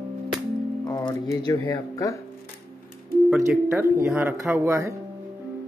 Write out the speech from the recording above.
और ये जो है आपका प्रोजेक्टर यहाँ रखा हुआ है।